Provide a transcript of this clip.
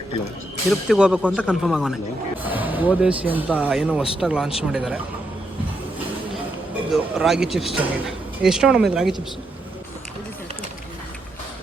ತಿರುಪತಿಗೆ ಹೋಗ್ಬೇಕು ಅಂತ ಕನ್ಫರ್ಮ್ ಆಗೋನೆ. ಗೋದೇಸಿ ಅಂತ ಏನೋ ಹೊಸ್ದಾಗಿ ಲಾಂಚ್ ಮಾಡಿದ್ದಾರೆ. ಇದು ರಾಗಿ ಚಿಪ್ಸ್ ಚೆನ್ನಾಗಿದೆ. ಎಷ್ಟು ಮೇಡಮ್ ಇದು ರಾಗಿ ಚಿಪ್ಸ್?